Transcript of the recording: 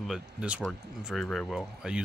But this worked very, very well. I used